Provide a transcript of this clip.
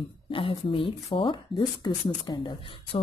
I have made for this Christmas candle. So